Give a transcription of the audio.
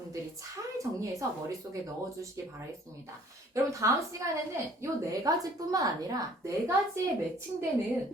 여러분들이 잘 정리해서 머릿속에 넣어주시길 바라겠습니다. 여러분, 다음 시간에는 이 네 가지뿐만 아니라 네 가지에 매칭되는